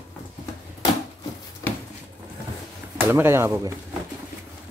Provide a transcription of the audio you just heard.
Dalamnya kayak apa gue?